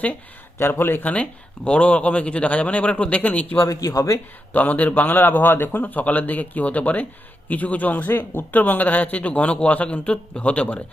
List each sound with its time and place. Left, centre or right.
0.6 s speech: left
1.0 s speech: left
3.7 s a man's voice: left
4.5 s a man's voice: left